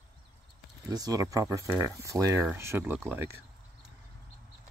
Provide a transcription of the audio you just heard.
This is what a proper flare should look like.